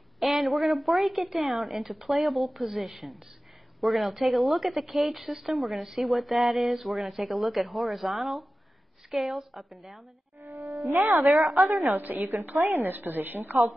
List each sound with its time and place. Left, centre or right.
0.2 s speech: centre
10.9 s speech: right
11.2 s speech: centre
11.9 s a woman's voice: right